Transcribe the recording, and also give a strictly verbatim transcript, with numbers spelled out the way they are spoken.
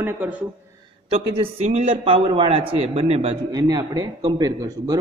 કરશું? તો કે જે સિમિલર પાવર વાળા છે બંને બાજુ, એને આપણે કમ્પેર કરશું, બરોબર?